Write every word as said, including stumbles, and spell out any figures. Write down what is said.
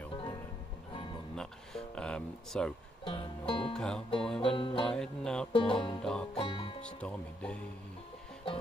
Don't know any more than that. Um, so, an old cowboy went riding out one dark and stormy day.